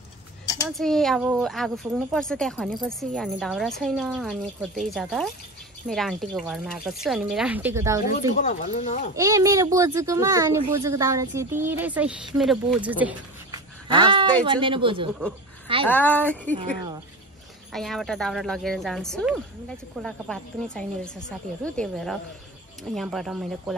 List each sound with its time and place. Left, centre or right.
0.7 s speech: centre
8.4 s speech: left
9.1 s a child's voice: centre
15.9 s speech: centre
17.7 s speech: centre